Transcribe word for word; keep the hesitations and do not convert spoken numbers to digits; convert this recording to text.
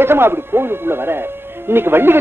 அப்படி கோவிலுக்குள்ள வர இன்னைக்கு வள்ளி.